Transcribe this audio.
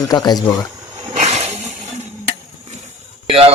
टाकायचं बघा.